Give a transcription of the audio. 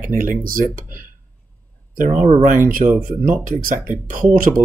MagniLink Zip. There are a range of not exactly portable